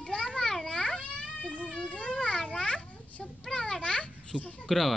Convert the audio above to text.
ಬುಧವಾರ, ಗುರುವಾರ, ಶುಕ್ರವಾರ. ಶುಕ್ರವಾರ.